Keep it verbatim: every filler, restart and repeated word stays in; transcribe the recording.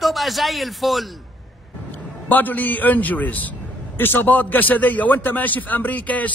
تبقى زي الفل. Bodily injuries، إصابات جسدية وانت ماشي في أمريكا يا.